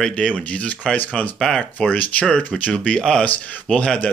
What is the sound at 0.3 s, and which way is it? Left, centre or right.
Speech, left.